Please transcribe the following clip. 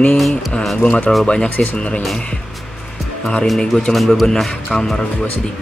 Ini gue nggak terlalu banyak sih sebenarnya. Nah, hari ini gue cuman bebenah kamar gue sedikit.